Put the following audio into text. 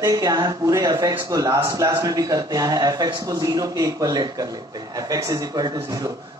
क्या है, पूरे fx को लास्ट क्लास में भी करते हैं, fx को 0 के इक्वल लेट कर लेते हैं, fx is equal to 0।